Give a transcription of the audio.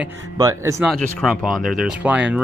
But it's not just Crump on there. There's Flying.